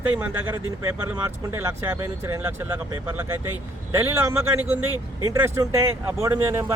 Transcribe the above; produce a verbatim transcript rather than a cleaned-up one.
మన దగ్గర దీని పేపర్లు మార్చుకుంటే లక్ష యాభై నుంచి రెండు లక్షల దాకా పేపర్లకు అయితే. ఢిల్లీలో అమ్మకానికి ఉంది. ఇంట్రెస్ట్ ఉంటే ఆ బోర్డు మీద నెంబర్.